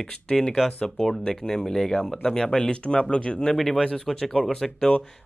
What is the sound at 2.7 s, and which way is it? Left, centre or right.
Speech, left.